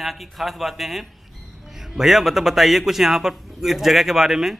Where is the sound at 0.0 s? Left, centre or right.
Centre.